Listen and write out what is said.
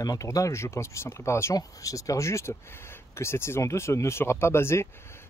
Même en tournage, je pense plus en préparation. J'espère juste que cette saison 2 ne sera pas basée